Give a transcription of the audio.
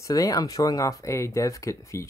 Today I'm showing off a DevKit feature.